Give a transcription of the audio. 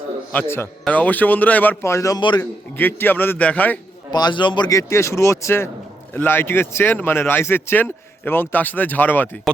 আচ্ছা, আর অবশ্যই বন্ধুরা এবার 5 নম্বর গেটটি আপনাদের দেখায়। 5 নম্বর গেটটি শুরু হচ্ছে লাইটিংয়ের চেন, মানে রাইসের চেন, এবং তার সাথে ঝাড়বাতি।